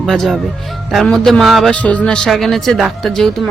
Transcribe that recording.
ভাজা হবে। তার মধ্যে মা আবার সজনা শাক এনেছে। ডাক্তার যেহেতু।